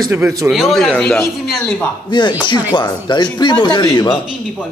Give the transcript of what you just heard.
Queste persone non E ora devi andare. Venitemi a levare. Via 50, il primo che arriva. Bimbi poi.